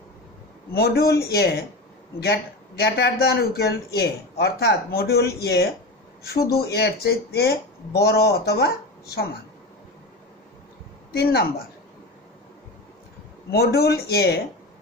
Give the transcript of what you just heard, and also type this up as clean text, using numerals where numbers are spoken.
Module a greater than equal a, অর্থাৎ module এ শুধু এর চাইতে বড় অথবা সমান। 3 number, module a।